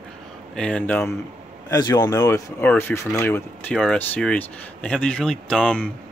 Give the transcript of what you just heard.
And as you all know, if you're familiar with the TRS series, they have these really dumb